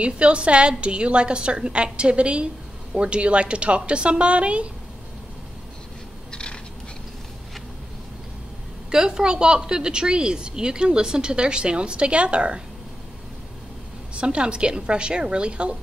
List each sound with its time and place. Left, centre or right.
0.0 s a woman's voice: right
6.3 s a sound: centre
8.9 s a woman's voice: centre
14.1 s a woman's voice: right